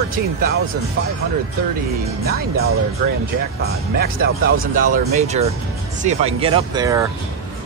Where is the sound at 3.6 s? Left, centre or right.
Right; by 7.0 s centre.